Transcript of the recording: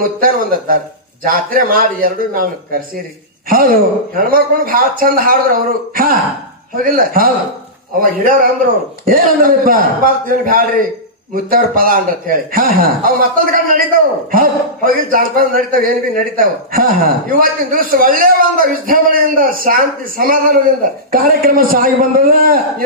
ಮುತ್ತನ ಒಂದ ಜಾತ್ರೆ ಮಾಡಿ ಎರಡು ನಾವು ಕರ್ಸಿರಿ. ಹೌದು. ಹೆಣ್ಮಕ್ಳು ಬಹಳ ಚಂದ ಹಾಡಿದ್ರು ಅವರು. ಹೌದಿಲ್ಲ? ಹೌದು. ಅವಾಗ ಹಿರಿಯರು ಅಂದ್ರು ಅವ್ರು. ಏನಂದ್ರಪ್ಪ? ಏನ್ ಬ್ಯಾಡ್ರಿ ಮುತ್ತವ್ರ ಪದ ಅಂತ ಹೇಳಿ. ಅವ್ ಮತ್ತೊಂದ್ ಕಡೆ ನಡೀತಾವ. ಹೌದು. ಜಾನಪದ ನಡೀತಾವ, ಏನ್ ಬಿ ನಡೀತಾವ. ಇವತ್ತಿನ ದಿವಸ ಒಳ್ಳೆ ಒಂದು ವಿಜೃಂಭಣೆಯಿಂದ ಶಾಂತಿ ಸಮಾಧಾನದಿಂದ ಕಾರ್ಯಕ್ರಮ ಸಾಗಿ ಬಂದದ.